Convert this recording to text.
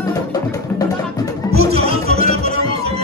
Put your hands together for them once again.